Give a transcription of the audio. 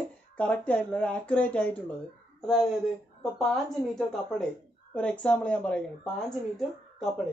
Correct ആയിട്ടുള്ളത്, accurate ആയിട്ടുള്ളത്. അതായത് ഇപ്പോൾ 5 മീറ്റർ കപ്പടെ, ഒരു എക്സാമ്പിൾ ഞാൻ പറയുകയാണ്. 5 മീറ്റർ കപ്പടെ.